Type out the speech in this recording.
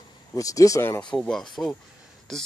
Which this ain't a 4x4. This